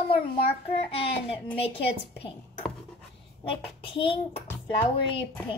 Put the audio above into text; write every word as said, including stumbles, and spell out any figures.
More marker and make it pink. Like pink, flowery pink.